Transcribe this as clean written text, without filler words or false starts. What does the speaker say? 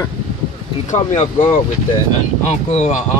He caught me off guard with that. An uncle, an